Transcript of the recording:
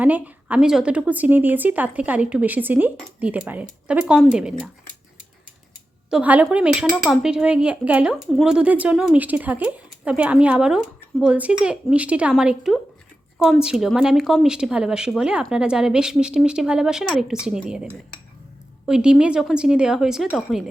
মানে আমি যতটুকু চিনি দিয়েছি তার থেকে আরেকটু বেশি চিনি দিতে পারেন, তবে কম দেবেন না। তো ভালো করে মেশানো কমপ্লিট হয়ে গেল। গুঁড়ো দুধের জন্য মিষ্টি থাকে, তবে আমি আবারও বলছি যে মিষ্টিটা আমার একটু কম ছিল, মানে আমি কম মিষ্টি ভালোবাসি বলে। আপনারা যারা বেশ মিষ্টি মিষ্টি ভালোবাসেন আর একটু চিনি দিয়ে দেবেন। ওই ডিমে যখন চিনি দেওয়া হয়েছিল তখনই দেবেন।